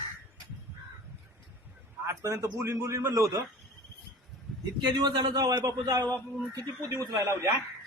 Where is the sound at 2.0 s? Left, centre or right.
Right.